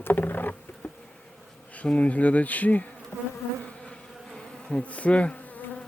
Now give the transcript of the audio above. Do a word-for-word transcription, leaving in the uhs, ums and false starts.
Шановні глядачі, оце.